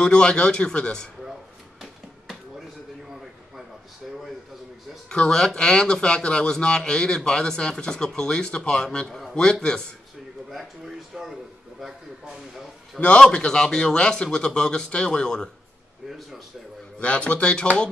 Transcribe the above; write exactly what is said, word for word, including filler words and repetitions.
Who do I go to for this? Well, what is it that you want to complain about? The stay away that doesn't exist? Correct, and the fact that I was not aided by the San Francisco Police Department with this. So you go back to where you started with. Go back to the Department of Health. No, because I'll be arrested with a bogus stay away order. There is no stay away order. That's what they told